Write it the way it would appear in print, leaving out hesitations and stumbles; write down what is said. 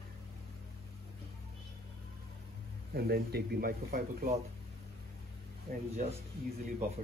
And then take the microfiber cloth and just easily buff it.